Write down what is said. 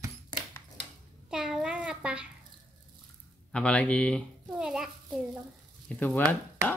Sekarang apa? Apalagi? Ini ada belum. Itu buat.